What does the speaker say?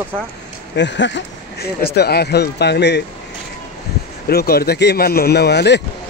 यस्तो आँखा पाक्ने रोगहरू त केही मान्नुहुन्न उहाँले।